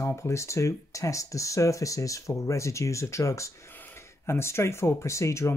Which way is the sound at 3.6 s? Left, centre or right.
Left.